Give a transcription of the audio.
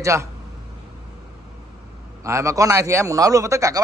Chưa? Đấy, và con này thì em muốn nói luôn với tất cả các